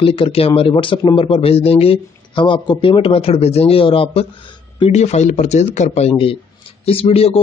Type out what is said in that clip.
Click करके हमारे WhatsApp number पर भेज देंगे। हम आपको पेमेंट मेथड भेजेंगे और आप PDF file purchase कर पाएंगे। इस वीडियो को।